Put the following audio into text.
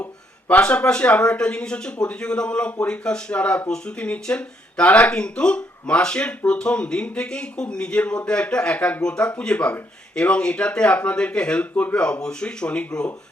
পাশাপাশি আরও একটা জিনিস হচ্ছে, প্রতিযোগিতামূলক পরীক্ষা যারা প্রস্তুতি নিচ্ছেন তারা কিন্তু মাসের প্রথম দিন থেকেই খুব নিজের মধ্যে একটা একাগ্রতা খুঁজে পাবেন এবং এটাতে আপনাদেরকে হেল্প করবে অবশ্যই শনি গ্রহ।